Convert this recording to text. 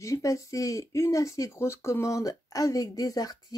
J'ai passé une assez grosse commande avec des articles.